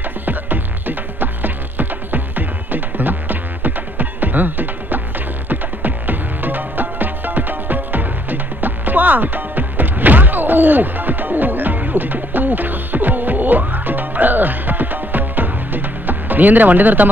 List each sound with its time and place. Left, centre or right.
0.2 s music: right